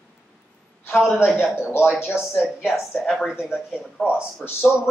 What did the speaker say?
How did I get there? Well, I just said yes to everything that came across. For some